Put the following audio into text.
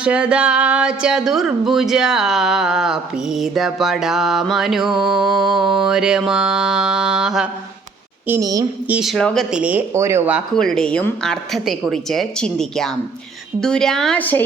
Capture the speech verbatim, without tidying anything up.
ചതുർഭുജാ പീതപടാ മനോരമാഃ. ഇനി ഈ ശ്ലോകത്തിലെ ഓരോ വാക്കുകളുടെയും അർത്ഥത്തെക്കുറിച്ച് ചിന്തിക്കാം. ദുരാശ.